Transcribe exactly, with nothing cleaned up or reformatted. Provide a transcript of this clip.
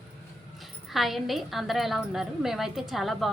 Hi అండి, అందరూ ఎలా ఉన్నారు? మేమైతే చాలా బాగున్నాం.